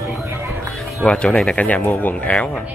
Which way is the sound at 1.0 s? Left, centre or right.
Centre.